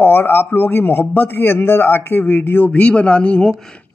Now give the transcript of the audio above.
और आप लोगों की मोहब्बत के अंदर आके वीडियो भी बनानी हो।